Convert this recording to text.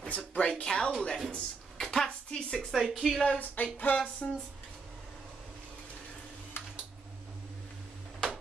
It's a Racal lifts. Capacity 60 kilos, 8 persons.